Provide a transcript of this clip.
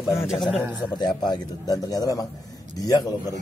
Barang Dian Sastro itu seperti apa gitu. Dan ternyata memang dia kalau kerja.